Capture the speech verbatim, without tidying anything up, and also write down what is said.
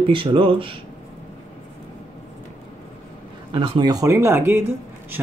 פי שלוש, אנחנו יכולים להגיד.